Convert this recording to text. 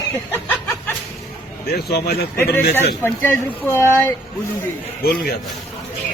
दे सोमाला पटवून दे, चल. 45 रुपये बोलून दे. बोलून घ्या आता.